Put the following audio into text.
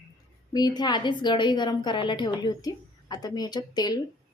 मी इथे आधीच कढई गरम करायला ठेवली होती. आता मी याच्यात तेल.